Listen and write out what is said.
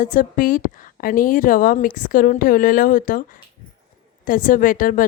पीठ आणि रवा मिक्स करून ठेवलेलं होतं, त्याचं बॅटर.